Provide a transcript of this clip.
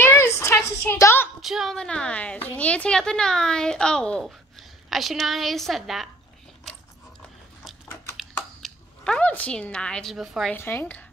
Here's Texas Chainsaw. Don't show the knives. We need to take out the knife. Oh, I should not have said that. Everyone's seen knives before, I think.